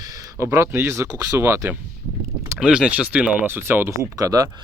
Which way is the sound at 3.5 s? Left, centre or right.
Right.